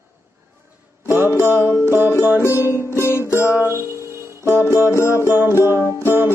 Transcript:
পা পা পা পা নি নি ধা পা পা ধা পা মা পা।